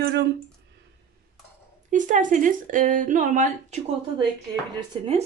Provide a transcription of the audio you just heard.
İsterseniz normal çikolata da ekleyebilirsiniz.